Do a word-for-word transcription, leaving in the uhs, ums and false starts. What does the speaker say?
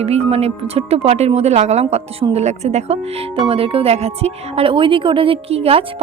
মানে ছোট্ট পটের মধ্যে লাগালাম, কত সুন্দর লাগছে দেখো, তোমাদেরকেও দেখাচ্ছি। আর ওইদিকে ওটা যে কি গাছ।